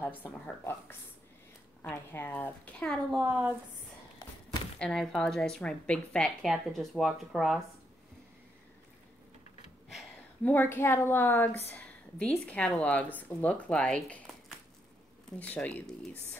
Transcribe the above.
Have some of her books. I have catalogs, and I apologize for my big fat cat that just walked across. More catalogs. These catalogs look like, let me show you these.